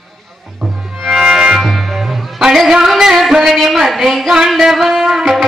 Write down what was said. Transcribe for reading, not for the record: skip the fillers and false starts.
அழகான பழனி மலை காண்டவா.